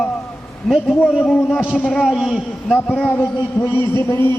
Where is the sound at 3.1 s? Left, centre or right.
Left.